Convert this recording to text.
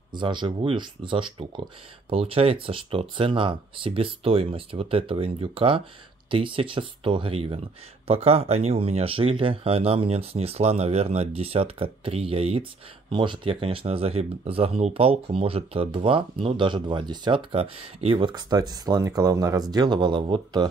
За живую, за штуку. Получается, что цена, себестоимость вот этого индюка 1100 гривен. Пока они у меня жили, она мне снесла, наверное, десятка 3 яиц. Может, я, конечно, загнул палку, может, 2, ну, даже 2 десятка. И вот, кстати, Светлана Николаевна разделывала. Вот.